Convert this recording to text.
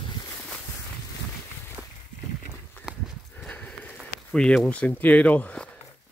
Qui è un sentiero.